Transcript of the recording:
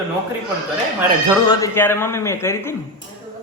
નોકરી પણ કરે. મારે જરૂર હતી ત્યારે મમ્મી મેં કરી હતી ને.